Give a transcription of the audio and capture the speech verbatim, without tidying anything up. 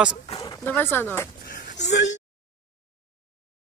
Давай заново.